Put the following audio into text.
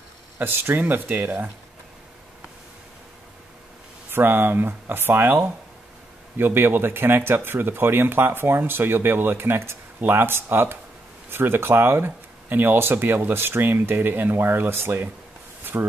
A stream of data from a file. You'll be able to connect up through the Podium platform, so you'll be able to connect LAPS up through the cloud, and you'll also be able to stream data in wirelessly through.